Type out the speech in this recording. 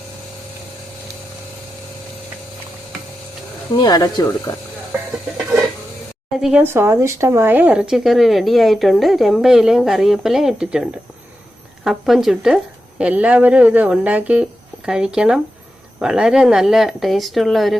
ഇനി അടച്ചു കൊടുക്കാം. അധികം സ്വാദിഷ്ടമായ ഇറച്ചിക്കറി റെഡിയായിട്ടുണ്ട്. രമ്പയിലയും കറിവേപ്പിലയും ഇട്ടിട്ടുണ്ട്. അപ്പം ചുട്ട് എല്ലാവരും ഇത് ഉണ്ടാക്കി കഴിക്കണം. വളരെ നല്ല ടേസ്റ്റുള്ള ഒരു